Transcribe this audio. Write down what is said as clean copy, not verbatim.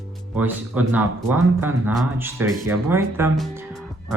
Ось одна планка на 4 ГБ.